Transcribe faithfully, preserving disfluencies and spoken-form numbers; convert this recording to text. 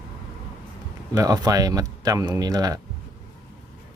แล้วเอาไฟมาจ้ำตรงนี้แล้วก็